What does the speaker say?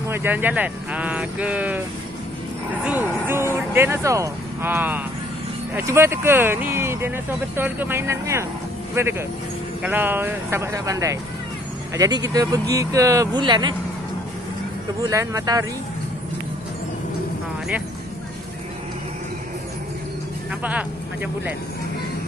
Semua jalan-jalan ke zoo dinosaur. Cuba teka, ni dinosaur betul ke mainannya? Cuba teka. Kalau sahabat-sahabat pandai. Jadi kita pergi ke bulan eh. Ke bulan matahari. Ni lah. Nampak tak macam bulan?